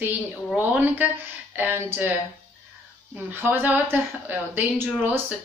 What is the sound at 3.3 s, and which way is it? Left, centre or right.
Speech, right.